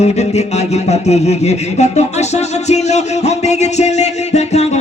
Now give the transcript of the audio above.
করতে আগে পাতি। কত আশা ছিল হবে ছেলে দেখা।